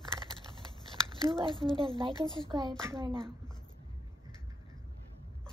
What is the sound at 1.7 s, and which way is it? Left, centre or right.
Speech, centre.